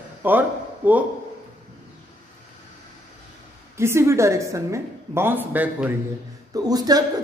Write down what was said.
और वो किसी भी डायरेक्शन में बाउंस बैक हो रही है। तो उस टाइप का।